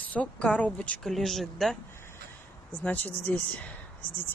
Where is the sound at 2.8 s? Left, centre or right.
Left.